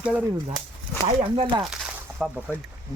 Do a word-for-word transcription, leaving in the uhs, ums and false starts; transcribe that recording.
ಕೇಳೋರು ಇಲ್ಲ. ತಾಯಿ ಹಂಗಲ್ಲ. ಅಪ್ಪ ಬಪ್ಪ.